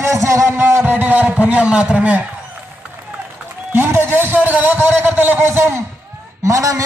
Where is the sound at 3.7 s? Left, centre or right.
Right.